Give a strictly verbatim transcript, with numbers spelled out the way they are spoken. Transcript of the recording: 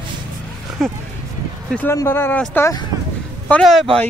फिसलन भरा रास्ता है। अरे भाई।